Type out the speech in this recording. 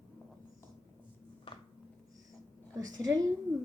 Gösterelim mi?